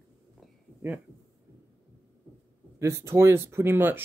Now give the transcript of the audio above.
Yeah. This toy is pretty much